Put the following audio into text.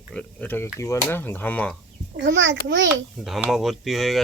এটাকে কি বলে? ধামা। ঘুমা ঘুমে। ধামা ভর্তি হয়ে গেছে।